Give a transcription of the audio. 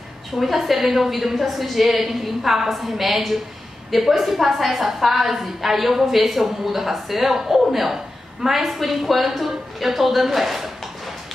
Tipo, muita cera dentro do ouvido, muita sujeira, tem que limpar, passar remédio. Depois que passar essa fase, aí eu vou ver se eu mudo a ração ou não. Mas por enquanto eu tô dando essa.